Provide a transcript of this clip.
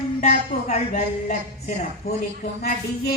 புகழ் வல்ல சிறப்புலிக்கும் அடியே.